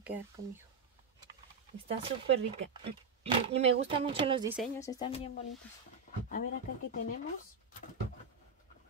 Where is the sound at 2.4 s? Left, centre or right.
Right.